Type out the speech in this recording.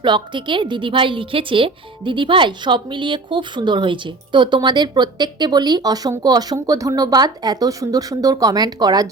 Blog থেকে দিদিভাই লিখেছে, দিদিভাই সব মিলিয়ে খুব সুন্দর হয়েছে। তো তোমাদের প্রত্যেককে বলি অসংখ্য অসংখ্য ধন্যবাদ এত সুন্দর সুন্দর কমেন্ট করার।